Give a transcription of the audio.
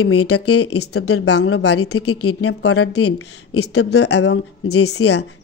মেয়েটাকে স্তব্ধের বাংলো বাড়ি থেকে কিডন্যাপ করার দিন স্তব্ধ এবং জেসিয়া।